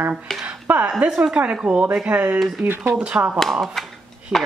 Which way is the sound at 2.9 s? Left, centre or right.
Right.